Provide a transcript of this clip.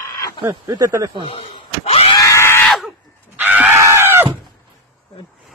Uite telefonul.